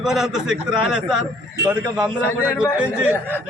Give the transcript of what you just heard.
అంత శక్తి రాలేదు సార్. కనుక మమ్మల్ని కూడా గుర్తించి.